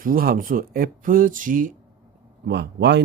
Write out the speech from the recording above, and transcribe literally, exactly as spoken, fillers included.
두 함수 f, g, 뭐, y.